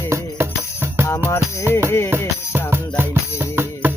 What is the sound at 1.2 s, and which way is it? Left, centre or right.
Music, left.